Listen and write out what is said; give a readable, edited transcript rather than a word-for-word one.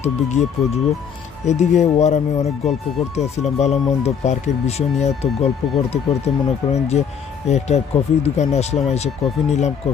গিয়ে পৌঁছবো। এদিকে ওর আমি অনেক গল্প করতে আসছিলাম ভালো মন্দ পার্কের বিষয় নিয়ে। তো গল্প করতে করতে মনে করেন যে একটা কফির দোকানে আসলাম, এসে কফি নিলাম।